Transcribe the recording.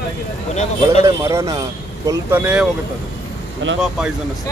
ಒಳಗಡೆ ಮರನ ಕೊಲ್ತಾನೇ ಹೋಗುತ್ತದು, ತುಂಬಾ ಪಾಯ್ಸನಸ್.